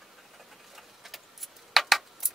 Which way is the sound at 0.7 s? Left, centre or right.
Centre.